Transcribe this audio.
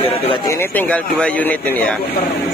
Ini tinggal 2 unit ini ya.